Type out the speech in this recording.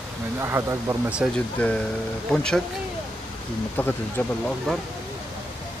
من أحد أكبر مساجد بونشاك في منطقة الجبل الأخضر.